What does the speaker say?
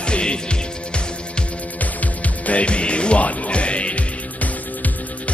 Maybe one day.